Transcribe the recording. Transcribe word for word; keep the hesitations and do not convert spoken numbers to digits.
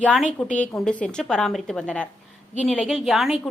யானைக்குட்டியை கொண்டு சென்று பராமரித்து வந்தனர். இந்நிலையில் யானை.